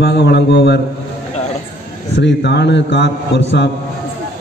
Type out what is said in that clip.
வழங்குபவர் ஸ்ரீ தானு car workshop.